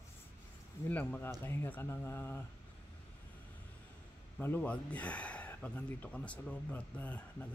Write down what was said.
Yun lang, makakahinga ka ng maluwag pag nandito ka na sa loob at.